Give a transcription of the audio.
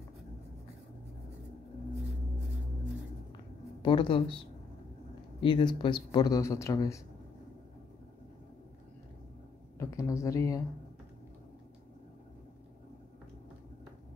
Por 2 y después por 2 otra vez, lo que nos daría.